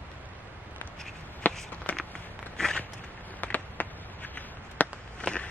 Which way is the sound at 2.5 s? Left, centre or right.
Centre.